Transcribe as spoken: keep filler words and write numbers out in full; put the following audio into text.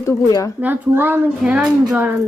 또 뭐야? 내가 좋아하는 계란인 줄 알았는데.